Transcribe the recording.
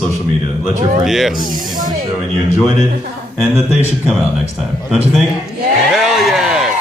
Social media. Let your friends know that you came to the show and you enjoyed it, and that they should come out next time. Don't you think? Hell yeah!